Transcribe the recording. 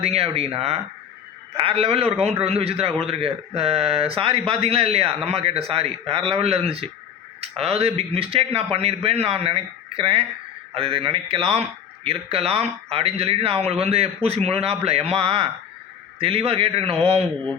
பார்த்தீங்க அப்படின்னா வேறு லெவலில் ஒரு கவுண்டர் வந்து விசித்ரா கொடுத்துருக்காரு. சாரி பார்த்தீங்களா இல்லையா? அந்த அம்மா கேட்ட சாரி வேறு லெவலில் இருந்துச்சு. அதாவது பிக் மிஸ்டேக் நான் பண்ணியிருப்பேன்னு நான் நினைக்கிறேன், அது நினைக்கலாம் இருக்கலாம் அப்படின்னு சொல்லிட்டு நான் அவங்களுக்கு வந்து பூசி முழுனாப்பில் எம்மா தெளிவாக கேட்டிருக்கணும்.